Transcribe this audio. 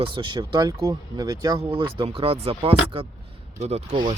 Колесо ще в тальку, не витягувалось, домкрат, запаска, додаткова.